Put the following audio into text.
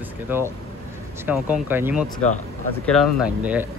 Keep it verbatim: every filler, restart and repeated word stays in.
ですけど、しかも今回荷物が預けられないんで。